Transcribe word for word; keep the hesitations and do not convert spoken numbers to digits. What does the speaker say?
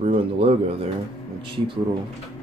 Ruined the logo there. A cheap little.